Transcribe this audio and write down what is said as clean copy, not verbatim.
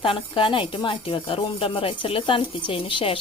തണുക്കാനായിട്ട് മാറ്റി വെക്കാം. റൂം ടെമ്പറേച്ചറിൽ തണുപ്പിച്ചതിന് ശേഷം.